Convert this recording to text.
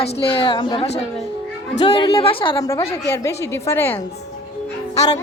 আসলে আমরা বাসা জহিরুলের বাসা আর আমরা বাসা কি আর বেশি ডিফারেন্স? আর।